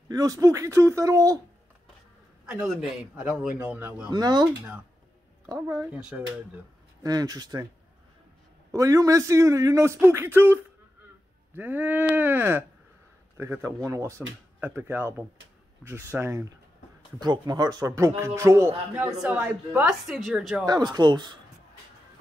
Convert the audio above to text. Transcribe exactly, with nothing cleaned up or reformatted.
You know Spooky Tooth at all? I know the name. I don't really know him that well. No? No. All right. Can't say that I do. Interesting. What about you, Missy? You, you know Spooky Tooth? Mm-mm. Yeah. They got that one awesome epic album. I'm just saying. You broke my heart, so I broke your jaw. No, so I busted your jaw. That was close.